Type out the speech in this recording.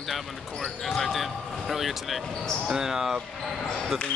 Job on the court as I did earlier today. And then the thing.